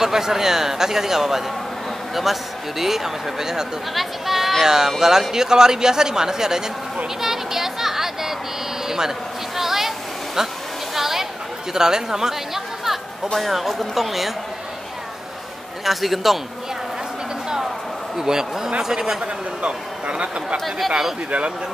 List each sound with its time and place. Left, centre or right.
0.0 s a man's voice: centre
2.8 s a man's voice: centre
3.9 s speech: centre
4.6 s a man's voice: centre
7.2 s a sound: centre
8.8 s vehicle: centre
9.6 s a sound: centre
11.7 s speech: centre
15.8 s speech: centre
18.1 s a man's voice: centre
19.6 s speech: right
20.5 s speech: centre